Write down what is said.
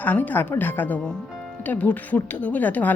আমি তারপর ঢাকা দেবো। এটা ফুটতে দেবো যাতে ভালো।